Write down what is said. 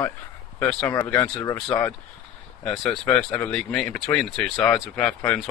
First time we're ever going to the Riverside, so it's the first ever league meeting between the two sides. We have playing.